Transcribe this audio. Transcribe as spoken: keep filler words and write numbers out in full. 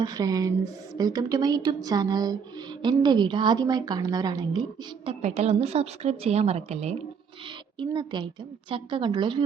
Friends, welcome to my YouTube channel. എന്റെ video ആദ്യമായി കാണുന്നവരാണെങ്കിൽ ഇഷ്ടപ്പെട്ടാൽ ഒന്ന് സബ്സ്ക്രൈബ് ചെയ്യാൻ മറക്കല്ലേ. ഇന്നത്തെ ഐറ്റം ചക്ക കൊണ്ടുള്ളൊരു.